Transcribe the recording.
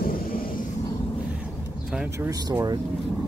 Time to restore it.